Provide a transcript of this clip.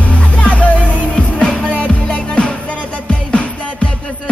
Hát drága hölgyeim és uraim, a lehető legnagyobb szeretettel és tisztelettel köszöntöm.